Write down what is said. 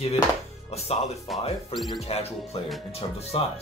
Give it a solid 5 for your casual player in terms of size.